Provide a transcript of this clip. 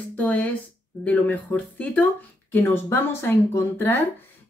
Esto es de lo mejorcito que nos vamos a encontrar.